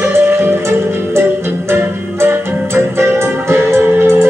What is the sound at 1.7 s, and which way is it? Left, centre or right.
Music, right.